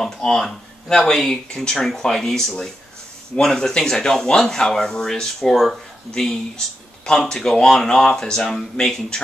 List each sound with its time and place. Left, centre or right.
0.0 s speech: centre